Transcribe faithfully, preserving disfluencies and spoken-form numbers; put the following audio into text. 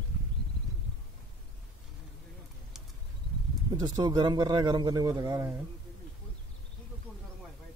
दोस्तों गर्म कर रहे हैं, गर्म करने के बाद लगा रहे हैं।